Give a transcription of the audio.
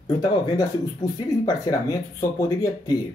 Eu estava vendo assim, os possíveis emparceramentos só poderia ter.